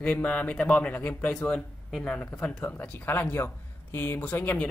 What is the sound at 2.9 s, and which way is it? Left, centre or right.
Speech, left.